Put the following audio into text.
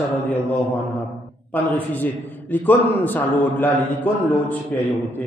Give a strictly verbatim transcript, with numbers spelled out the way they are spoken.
Radiallahu anha. Pas de refuser. L'icône sa l'ordre là, l'icône l'ordre supériorité.